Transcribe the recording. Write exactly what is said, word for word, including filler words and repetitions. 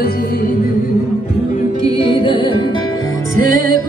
지는 불길에.